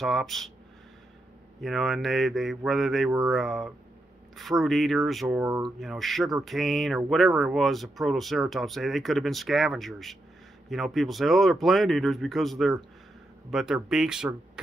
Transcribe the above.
You know, and they whether they were fruit eaters or, you know, sugar cane or whatever it was, the Protoceratops, they could have been scavengers. You know, people say, oh, they're plant eaters because of their, but their beaks are